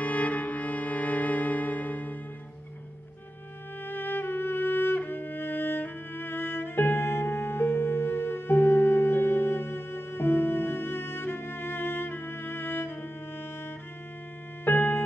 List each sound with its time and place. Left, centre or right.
0.0 s music: left
3.8 s music: left
14.6 s music: left